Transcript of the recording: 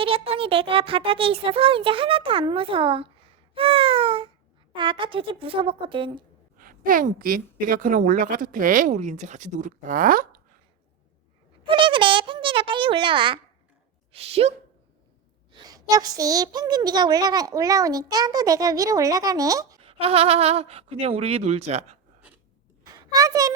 내렸더니 내가 바닥에 있어서 이제 하나도 안 무서워. 아, 나 아까 되게 무서웠거든. 펭귄, 네가 그럼 올라가도 돼? 우리 이제 같이 놀을까? 그래 그래, 펭귄아 빨리 올라와. 슉. 역시 펭귄 네가 올라오니까 또 내가 위로 올라가네. 하하하하, 그냥 우리 놀자. 아, 재미.